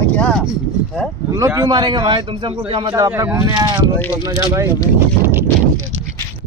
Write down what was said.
क्या है? हम लोग क्यों मारेंगे भाई, तुमसे हमको क्या मतलब, अपना घूमने आए हम लोग तो अपना जा भाई।